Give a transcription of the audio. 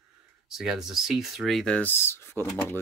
So yeah, there's a C3, there's, I forgot the model of